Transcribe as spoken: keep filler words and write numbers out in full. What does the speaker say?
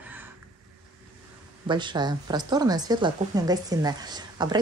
Большая, просторная, светлая кухня-гостиная.